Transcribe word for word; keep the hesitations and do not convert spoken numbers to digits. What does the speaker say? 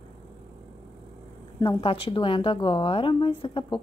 Não tá te doendo agora, mas daqui a pouco.